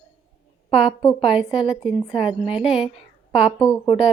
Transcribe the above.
ಪಾಪು ಪಾಯಸ ಎಲ್ಲ ತಿನ್ಸಾದ್ಮೇಲೆ ಪಾಪು ಕೂಡ.